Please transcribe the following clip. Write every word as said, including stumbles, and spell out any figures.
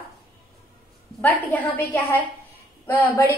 But यहाँ पे क्या है, बड़ी।